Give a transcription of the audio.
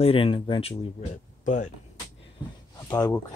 And eventually rip, but I probably will.